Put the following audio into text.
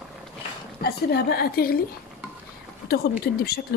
اسيبها بقى تغلي وتاخد وتدي بشكل.